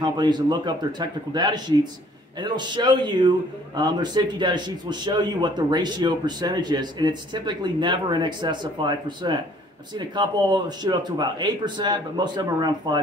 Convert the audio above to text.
Companies and look up their technical data sheets, and it'll show you, their safety data sheets will show you what the ratio percentage is, and it's typically never in excess of 5%. I've seen a couple shoot up to about 8%, but most of them are around 5.